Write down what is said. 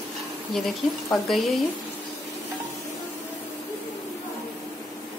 ये देखिए पक गई है ये।